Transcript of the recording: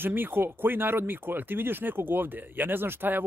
Miko, koji narod, Miko, jel ti vidiš nekog ovde? Ja ne znam šta je ovo.